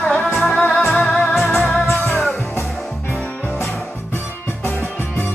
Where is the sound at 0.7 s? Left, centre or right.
Left.